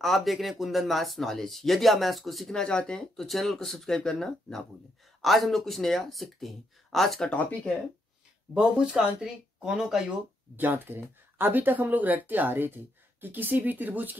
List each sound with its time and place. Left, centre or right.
0.0 s speech: centre
2.6 s speech: centre
8.5 s speech: centre
10.5 s speech: right